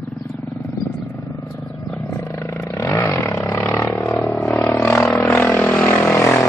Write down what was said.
(no speech)